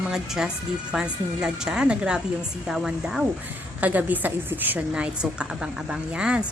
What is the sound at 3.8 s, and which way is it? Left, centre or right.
A woman's voice, right.